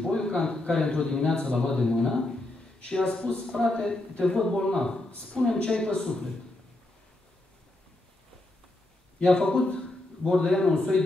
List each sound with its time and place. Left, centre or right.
0.0 s a man's voice: centre
9.2 s a man's voice: centre